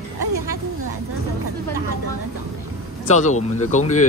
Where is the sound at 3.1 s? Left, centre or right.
Centre.